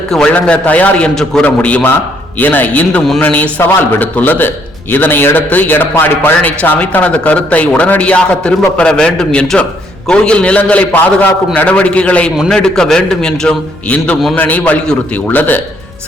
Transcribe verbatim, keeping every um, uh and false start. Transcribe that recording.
வழங்க தயார் என்று கூற முடியுமா என இந்து முன்னணி சவால் விடுத்துள்ளது. இதனையடுத்து எடப்பாடி பழனிசாமி தனது கருத்தை உடனடியாக திரும்ப பெற வேண்டும் என்றும், கோயில் நிலங்களை பாதுகாக்கும் நடவடிக்கைகளை முன்னெடுக்க வேண்டும் என்றும் இந்து முன்னணி வலியுறுத்தியுள்ளது.